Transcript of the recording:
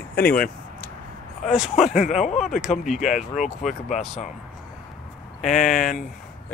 Anyway, I wanted to come to you guys real quick about something. And